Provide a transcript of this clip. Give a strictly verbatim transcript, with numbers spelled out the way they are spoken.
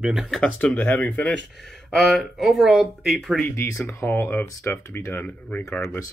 Been accustomed to having finished. Uh, overall, a pretty decent haul of stuff to be done regardless.